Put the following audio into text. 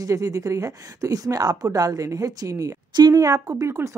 जैसी दिख रही है, तो इसमें आपको डाल देने है चीनी। चीनी आपको बिल्कुल।